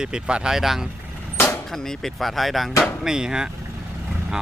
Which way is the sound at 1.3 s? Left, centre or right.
Left.